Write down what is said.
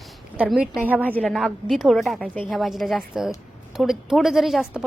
तर मीठ नाही ह्या भाजीला ना अगदी थोडं टाकायचं आहे. ह्या भाजीला जास्त थोडं थोडं जरी जास्त.